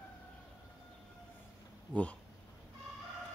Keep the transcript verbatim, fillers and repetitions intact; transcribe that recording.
うわ。